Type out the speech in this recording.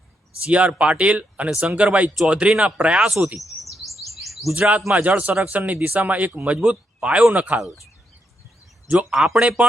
CR Patil અને શંકરભાઈ ચૌધરીના પ્રયાસોથી ગુજરાતમાં જળ સંરક્ષણની દિશામાં એક મજબૂત પાયો નખાયો છે. જો આપણે પણ